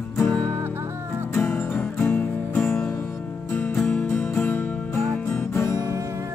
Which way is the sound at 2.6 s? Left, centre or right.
Centre.